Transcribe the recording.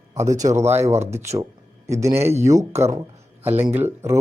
അത് ചെറുതായി വർദ്ധിച്ചു. ഇതിനെ യു കർവ് അല്ലെങ്കിൽ.